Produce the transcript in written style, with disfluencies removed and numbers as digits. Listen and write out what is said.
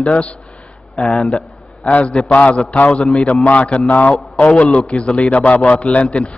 And as they pass a 1,000 meter marker now, Overlook is the leader by about length in front.